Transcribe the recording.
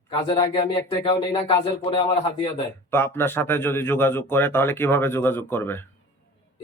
কাজের আগে আমি এক টাকাও নেই না, কাজের পরে আমার হাদিয়া দেয়। তো আপনার সাথে যদি যোগাযোগ করে তাহলে কিভাবে যোগাযোগ করবে?